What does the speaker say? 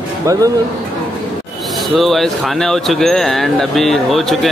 बस बस बस। सो गाइस खाने हो चुके हैं एंड अभी हो चुके।